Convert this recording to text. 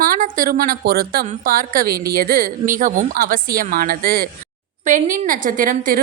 திருமண பொருத்தம் பார்க்க வேண்டியது மிகவும் அவசியமானது. பெண்ணின் நட்சத்திரம்.